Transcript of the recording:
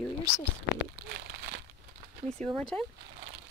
You're so sweet. Let me see one more time.